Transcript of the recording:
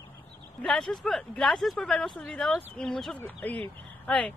Gracias por ver nuestros videos y muchos. Y, ay,